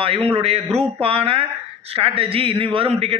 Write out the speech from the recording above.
இவங்களுடைய குரூப்பான ஸ்ட்ராட்டஜி இனி வரும் டிக்கெட்.